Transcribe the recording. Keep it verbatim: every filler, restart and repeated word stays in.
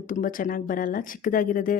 ತುಂಬ ಚೆನ್ನಾಗಿ ಬರಲ್ಲ, ಚಿಕ್ಕದಾಗಿರೋದೇ.